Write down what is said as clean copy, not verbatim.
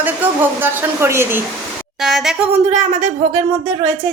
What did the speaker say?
তোমাদেরকেও ভোগ দর্শন করিয়ে দিই। তা দেখো বন্ধুরা, আমাদের ভোগের মধ্যে রয়েছে।